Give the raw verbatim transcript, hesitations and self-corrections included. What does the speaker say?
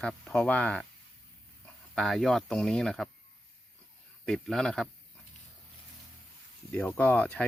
ครับ เพราะว่า ตายอดตรงนี้นะครับ ติดแล้วนะครับ เดี๋ยวก็ใช้